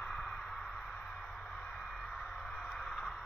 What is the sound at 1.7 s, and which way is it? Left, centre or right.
Music, centre.